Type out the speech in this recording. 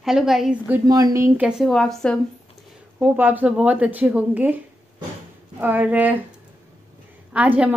Hello guys, good morning. कैसे हो आप सब? होप आप सब बहुत अच्छे होंगे। और आज हम